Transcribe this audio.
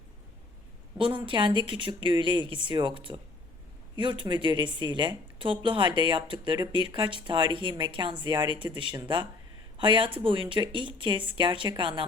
Bunun kendi küçüklüğüyle ilgisi yoktu. Yurt müdiresiyle toplu halde yaptıkları birkaç tarihi mekan ziyareti dışında hayatı boyunca ilk kez gerçek anlamda.